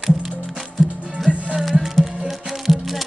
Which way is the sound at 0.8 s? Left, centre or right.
Centre.